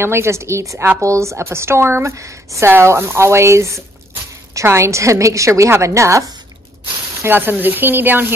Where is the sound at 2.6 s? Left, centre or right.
Right.